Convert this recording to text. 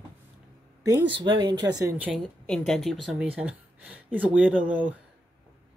Bean's very interested in Denji for some reason. He's a weirdo though.